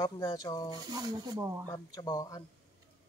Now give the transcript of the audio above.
Băm ra cho Băm ra cho bò. Băm cho bò ăn.